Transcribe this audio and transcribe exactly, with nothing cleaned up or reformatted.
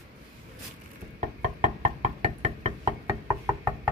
(no speech)